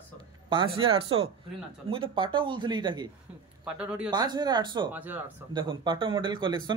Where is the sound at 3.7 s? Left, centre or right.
Centre.